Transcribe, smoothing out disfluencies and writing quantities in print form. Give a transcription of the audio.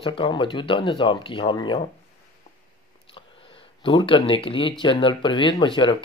सका। मौजूदा निज़ाम की खामियाँ दूर करने के लिए जनरल परवेज़ मुशर्रफ।